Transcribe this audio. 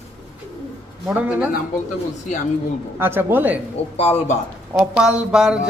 Modern নাম বলতে বলছি, আমি বলবো। আচ্ছা বলেন। ওপাল বার। অপাল বার।